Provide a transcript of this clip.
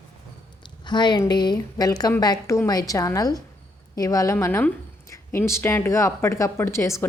Hi అండి, welcome back to my channel. ఇవాళ మనం ఇన్స్టెంట్గా అప్పటికప్పుడు చేసుకునే